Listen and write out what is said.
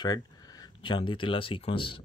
Thread, Chandi Tilla sequence.